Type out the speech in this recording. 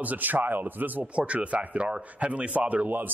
A child. It's a visible portrait of the fact that our Heavenly Father loves.